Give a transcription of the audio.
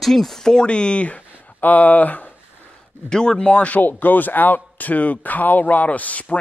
1940, Deward Marshall goes out to Colorado Springs.